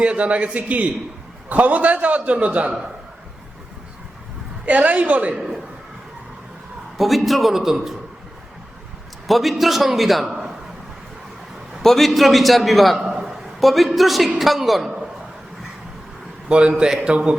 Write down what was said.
জানা গেছে কি ক্ষমতায় যাওয়ার জন্য যান। এরাই বলে পবিত্র গণতন্ত্র, পবিত্র সংবিধান, পবিত্র বিচার বিভাগ, পবিত্র শিক্ষাঙ্গন। বলেন তো একটাও।